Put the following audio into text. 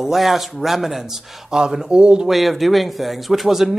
Last remnants of an old way of doing things, which was a